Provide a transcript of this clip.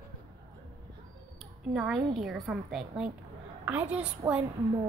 90 or something. Like, I just want more.